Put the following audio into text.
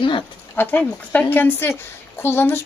At. Atayım mı kız? Belki kendisi kullanır.